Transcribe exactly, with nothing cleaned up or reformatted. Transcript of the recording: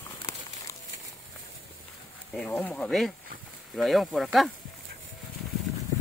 Pero vamos a ver si lo hallamos por acá.